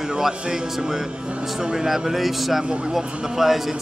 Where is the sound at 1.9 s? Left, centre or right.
Centre.